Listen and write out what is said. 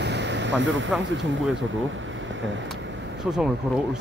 반대로 프랑스 정부에서도 소송을 걸어올.